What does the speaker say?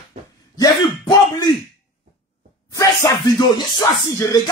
J'ai vu Bob Lee faire sa vidéo. Je suis assis, je regarde.